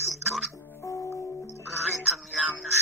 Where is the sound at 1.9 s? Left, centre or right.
Centre.